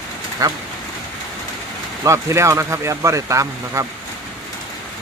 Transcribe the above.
ครับ รอบที่แล้วนะครับแอดบ่ได้ตามนะครับ